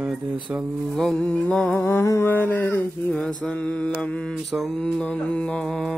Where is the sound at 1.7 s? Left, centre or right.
Left.